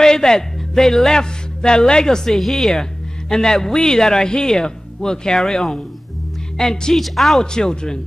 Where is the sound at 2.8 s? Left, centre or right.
Centre.